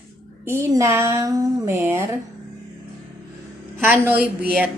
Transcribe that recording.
Inang Mer, Hanoi, Vietnam.